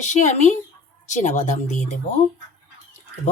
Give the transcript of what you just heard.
আমি বাদাম দিয়ে দেব।